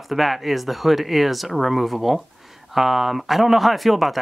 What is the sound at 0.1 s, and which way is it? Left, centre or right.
Speech, centre.